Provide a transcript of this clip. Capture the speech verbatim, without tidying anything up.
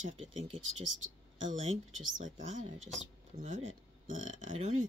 Have to think it's just a link just like that. I just promote it. Uh, I don't even